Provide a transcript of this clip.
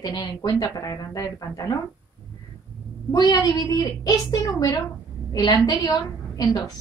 Tener en cuenta para agrandar el pantalón. Voy a dividir este número, el anterior, en dos.